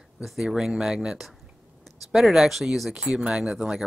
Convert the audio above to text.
with the ring magnet. It's better to actually use a cube magnet than like a